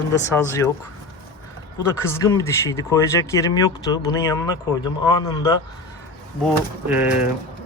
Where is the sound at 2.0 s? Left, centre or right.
Centre.